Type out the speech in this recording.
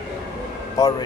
Already.